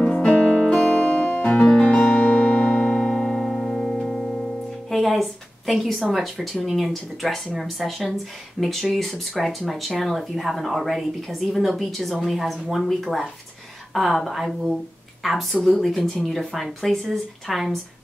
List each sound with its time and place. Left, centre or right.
0.0 s music: centre
4.8 s a sound: centre
6.1 s speech: centre